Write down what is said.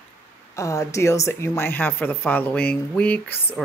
deals that you might have for the following weeks.